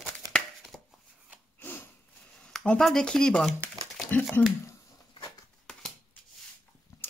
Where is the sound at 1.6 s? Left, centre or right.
Left.